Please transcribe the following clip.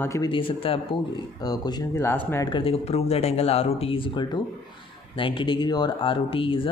के भी दे सकता है आपको, क्वेश्चन के लास्ट में ऐड कर देगा prove that angle ROT is equal to 90 degree और ROT is.